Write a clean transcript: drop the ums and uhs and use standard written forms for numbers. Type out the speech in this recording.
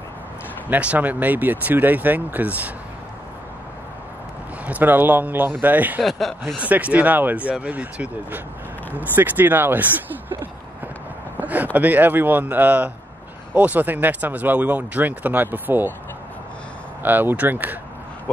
Next time it may be a 2-day thing, because it's been a long, long day. I mean, 16 hours. Yeah, maybe 2 days, yeah. 16 hours. I think everyone... Also, I think next time as well, we won't drink the night before. We'll drink...